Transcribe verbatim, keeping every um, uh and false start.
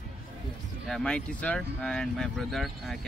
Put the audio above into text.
Yes. Yeah, my teacher and my brother uh,